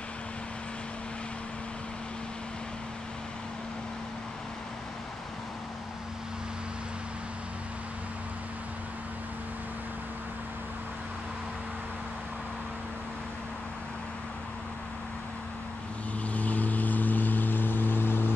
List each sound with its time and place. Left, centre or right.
16.3 s vehicle: left